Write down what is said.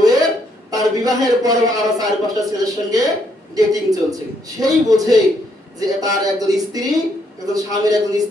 তার বিবাহের পরও আরো 4-5টা ছেলের সঙ্গে ডেটিং চলছে। সেই বোঝে যে তার একজন স্ত্রী, একজন স্বামীর একজন।